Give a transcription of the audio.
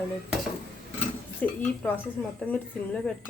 అయిపోతుంది. ఈ ప్రాసెస్ మొత్తం మీరు సిమ్లో పెట్టుకుని.